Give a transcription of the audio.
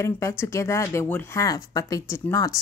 Getting back together, they would have, but they did not.